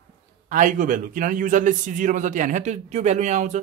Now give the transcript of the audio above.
आईको value, किनभने युजरले C0मा जति हाने त्यो भ्यालु यहाँ आउँछ।